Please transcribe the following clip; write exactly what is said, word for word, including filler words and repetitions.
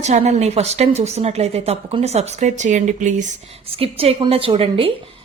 ఛానల్ని first time చూస్తున్నట్లయితే తప్పకుండా సబ్స్క్రైబ్ చేయండి ప్లీజ్. స్కిప్ చేయకుండా చూడండి.